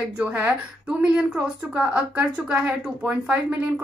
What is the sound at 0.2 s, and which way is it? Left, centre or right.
A woman's voice, centre.